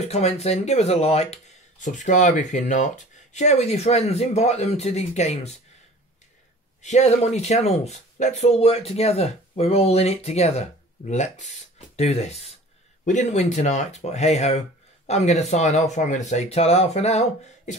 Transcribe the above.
Comments in, give us a like, subscribe if you're not, share with your friends, invite them to these games, share them on your channels. Let's all work together. We're all in it together. Let's do this. We didn't win tonight, but hey ho, I'm going to sign off. I'm going to say ta-da for now. It's